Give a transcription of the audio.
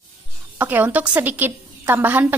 Oke, untuk sedikit tambahan.